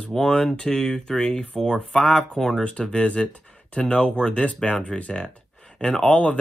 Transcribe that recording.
1, 2, 3, 4, 5 corners to visit to know where this boundary's at. And all of